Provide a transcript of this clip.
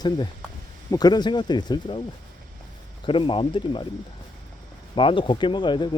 텐데 뭐 그런 생각들이 들더라고요. 그런 마음들이 말입니다. 마음도 곱게 먹어야 되고.